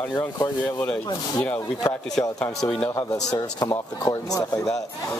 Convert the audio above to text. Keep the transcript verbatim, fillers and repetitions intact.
On your own court, you're able to, you know, we practice here all the time, so we know how the serves come off the court and stuff like that.